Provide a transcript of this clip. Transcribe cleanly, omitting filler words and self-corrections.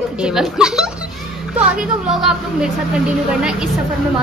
तो आगे का व्लॉग आप लोग मेरे साथ कंटिन्यू करना है। इस सफ़र में।